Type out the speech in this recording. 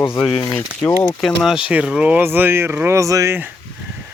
Розові мітьолки наші, розові, розові.